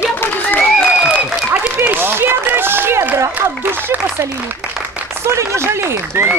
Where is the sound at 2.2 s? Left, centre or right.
Right.